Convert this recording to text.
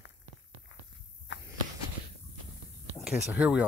Okay, so here we